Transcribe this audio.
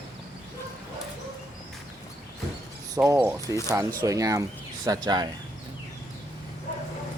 โซ่สีสันสวยงามสะใจ